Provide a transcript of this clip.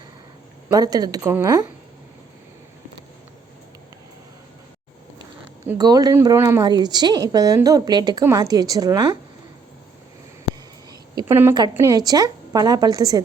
வறுத்தெடுத்துக்கோங்க. Golden ப்ரௌனாக மாறிடுச்சு. இப்போ அதை வந்து ஒரு பிளேட்டுக்கு மாற்றி வச்சிடலாம். இப்போ நம்ம கட் பண்ணி வச்ச பலாப்பழத்தை சேர்த்து.